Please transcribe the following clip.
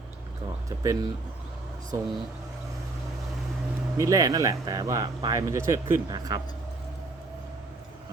ก็จะเป็น ทรง มีดแร่นั่นแหละ แต่ว่าปลายมันจะเชิดขึ้นนะครับ